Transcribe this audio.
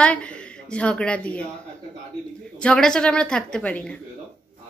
ঝগড়া দিয়ে। ঝগড়া ছাড়া আমরা থাকতে পারি না।